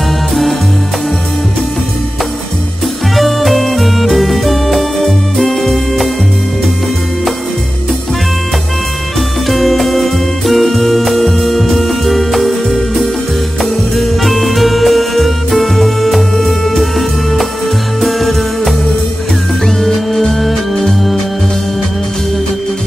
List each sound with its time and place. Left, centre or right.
3.2 s music: centre
9.5 s music: centre
18.0 s music: centre
19.8 s music: centre